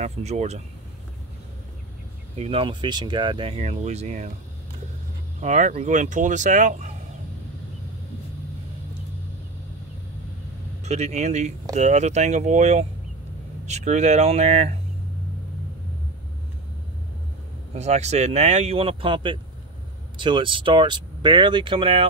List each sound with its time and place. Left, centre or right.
0.0 s speech: right
2.3 s speech: right
5.4 s speech: right
10.8 s speech: right
17.7 s speech: right